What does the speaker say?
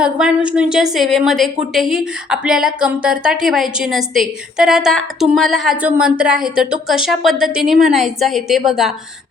भगवान विष्णूंच्या सेवेमध्ये कुठेही आपल्याला कमतरता ठेवायची नसते. तर आता तुम्हाला हा जो मंत्र आहे तर तो कशा पद्धतीने म्हणायचा आहे ते बघा.